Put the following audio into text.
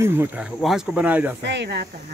होता है वहाँ इसको बनाया जाता है। सही बात है।